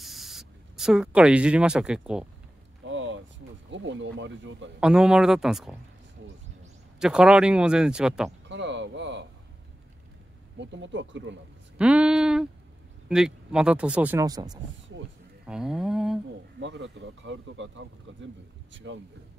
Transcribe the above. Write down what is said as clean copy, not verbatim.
それからいじりました、結構。ああ、そうです。ほぼノーマル状態。あ、ノーマルだったんですか。そうですね。じゃあカラーリングも全然違った。カラーはもともとは黒なんですけど。で、また塗装し直したんですか。そうですね。もうマフラーとかカウルとかタンクとか全部違うんで。